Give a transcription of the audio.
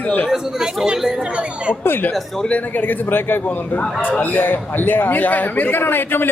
ഒട്ടുമില്ല. സ്റ്റോറി ലൈനൊക്കെ ഇടയ്ക്ക് വെച്ച് ബ്രേക്ക് ആയി പോകുന്നുണ്ട്. അല്ലേ? അമീർ ഖാനാണ് ഏറ്റവും വലിയ.